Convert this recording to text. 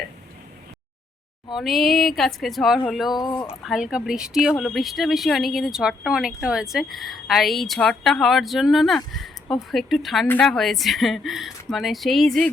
অনেক আজকে ঝড় হলো, হালকা বৃষ্টিও হলো, বৃষ্টিটা বেশি হয়নি কিন্তু ঝড়টা অনেকটা হয়েছে। আর এই ঝড়টা হওয়ার জন্য না একটু ঠান্ডা হয়েছে, মানে সেই যে।